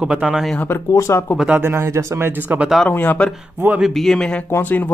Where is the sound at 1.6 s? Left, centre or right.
Right.